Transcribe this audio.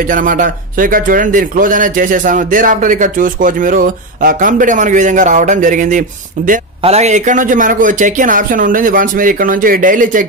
అనమాట. సో ఇక్కడ చూడండి, దీన్ని క్లోజ్ అనేది చేసేసాను. There after ఇక్కడ చూసుకోవచ్చు మీరు, కంప్లీట్ గా మనకి ఈ విధంగా రావడం జరిగింది. అలాగే ఇక్కడ నుంచి మనకు check in option ఉంటుంది. వన్స్ మీరు ఇక్కడ నుంచి డైలీ చెక్